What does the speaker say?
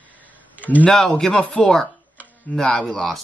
No, give him a 4. Nah, we lost.